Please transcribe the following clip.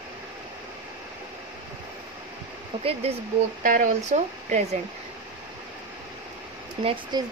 Okay, this both are also present. Next is